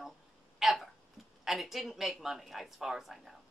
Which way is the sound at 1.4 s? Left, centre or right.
Centre.